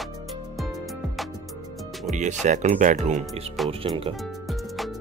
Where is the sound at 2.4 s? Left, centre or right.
Right.